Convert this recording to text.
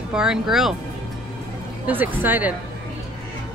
Bar and Grill. Who's excited?